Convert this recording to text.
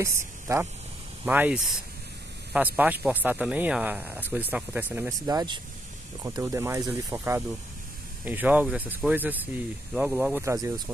Esse, tá? Mas faz parte postar também as coisas que estão acontecendo na minha cidade. O conteúdo é mais ali focado em jogos, essas coisas. E logo logo vou trazer os